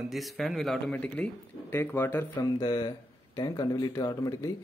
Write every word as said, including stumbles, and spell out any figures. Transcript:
This fan will automatically take water from the tank and will it automatically.